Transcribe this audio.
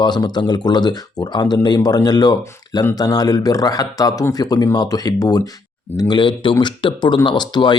തങ്ങൾക്കുള്ളത്. ഖുർആൻ തന്നെയും പറഞ്ഞല്ലോ, ലൻ തനാലുൽ ബിർറ ഹത്താ തുൻഫിഖു മിമ്മാ തുഹിബ്ബൂൻ. നിങ്ങളേറ്റവും ഇഷ്ടപ്പെടുന്ന വസ്തുവായി.